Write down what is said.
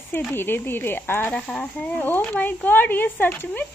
से धीरे धीरे आ रहा है। ओ my God, ये सच में।